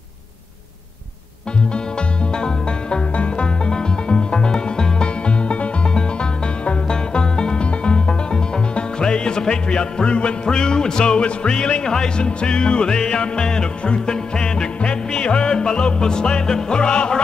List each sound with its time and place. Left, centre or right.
2.3 s music: left